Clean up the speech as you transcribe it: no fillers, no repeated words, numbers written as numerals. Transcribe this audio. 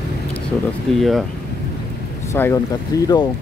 So that's the Saigon Cathedral.